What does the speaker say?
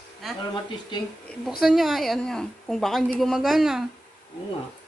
Para matesting. Buksan niyo, ay ano niyo. Kung baka hindi gumagana. Oo nga.